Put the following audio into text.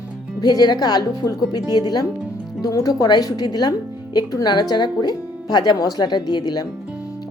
ভেজে রাখা আলু ফুলকপি দিয়ে দিলাম, দুমুঠো কড়াইশুঁটি দিলাম, একটু নাড়াচাড়া করে ভাজা মশলাটা দিয়ে দিলাম।